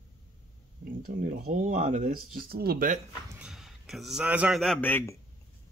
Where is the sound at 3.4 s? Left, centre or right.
Centre.